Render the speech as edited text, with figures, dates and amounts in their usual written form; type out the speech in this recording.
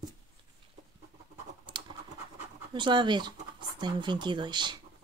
Vamos lá ver se tenho 22.